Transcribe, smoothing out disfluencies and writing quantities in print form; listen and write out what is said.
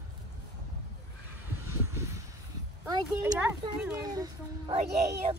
Oye,